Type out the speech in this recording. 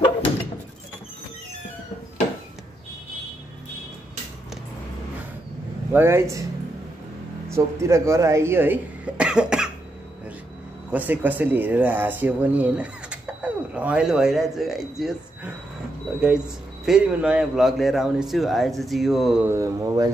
ल गाइज, चोकतिर गएर आइयो है। कसै कसैले हेरेर हाँस्यो पनि होइन, रमाइलो भइरहेछ गाइज। ल गाइज, फेरि म नयाँ भ्लग लिएर आउनेछु। आज चाहिँ यो मोबाइल।